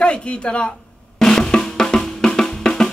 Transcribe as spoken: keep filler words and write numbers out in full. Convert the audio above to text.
回聴いたら。